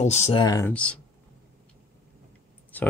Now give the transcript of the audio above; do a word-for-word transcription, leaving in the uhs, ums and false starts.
Sans. So.